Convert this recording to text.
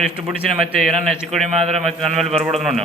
ಇಷ್ಟು ಬಿಡಿಸಿನಿ, ಮತ್ತೆ ಏನನ್ನ ಹೆಚ್ಚು ಕಡಿಮೆ ಆದ್ರೆ ಮತ್ತೆ ನನ್ನ ಮೇಲೆ ಬರ್ಬಾರ್ದು ನೋಡಿ ನೀವು.